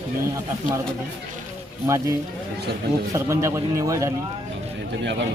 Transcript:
मी आकाश मारबते, माझी उपसरपंचापदी निवड झाली. यांचे मी आभार.